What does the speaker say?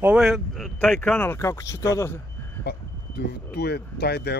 Ovo je taj kanal, kako će to da... Pa, tu je taj deo.